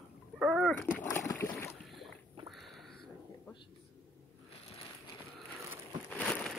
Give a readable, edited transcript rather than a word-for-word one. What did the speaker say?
Solche Oschis.